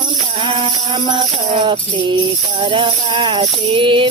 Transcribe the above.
નામ, ભક્તિ કરવાથી.